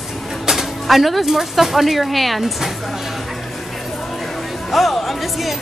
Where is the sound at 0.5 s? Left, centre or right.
Centre.